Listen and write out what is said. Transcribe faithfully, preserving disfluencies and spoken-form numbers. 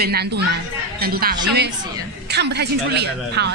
对，难度难，难度大了，因为看不太清楚脸。好。